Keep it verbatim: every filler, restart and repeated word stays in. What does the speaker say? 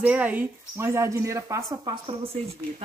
Aí uma jardineira passo a passo para vocês verem, tá?